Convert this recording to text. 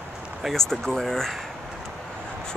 I guess the glare.